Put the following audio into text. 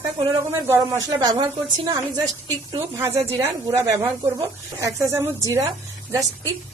কোনো রকমের গরম মশলা ব্যবহার করছি না, আমি জাস্ট একটু ভাজা জিরার গুঁড়া ব্যবহার করব। 1 চা চামচ জিরা জাস্ট।